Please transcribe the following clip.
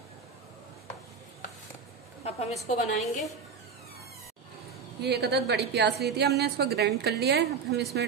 अब हम इसको बनाएंगे। ये एक अदद बड़ी प्याज ली थी हमने, इसको ग्राइंड कर लिया है। अब हम इसमें